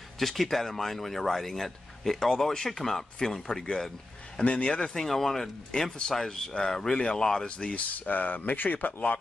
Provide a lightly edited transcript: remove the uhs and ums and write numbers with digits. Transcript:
Just keep that in mind when you're writing it, although it should come out feeling pretty good. And then the other thing I want to emphasize really a lot is these, make sure you put lock